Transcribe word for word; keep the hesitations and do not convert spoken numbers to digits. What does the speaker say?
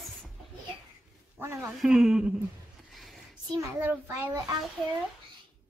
Here. One of them. See my little violet out here?